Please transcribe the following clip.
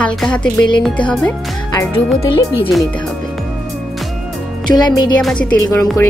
হালকা হাতে বেলে নিতে হবে আর ডুবো তেলে ভেজে নিতে হবে। চুলায় মিডিয়াম আঁচে তেল গরম করে।